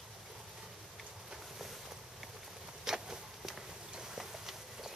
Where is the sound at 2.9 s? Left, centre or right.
Centre.